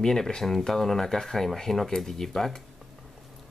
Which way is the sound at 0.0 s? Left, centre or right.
Centre.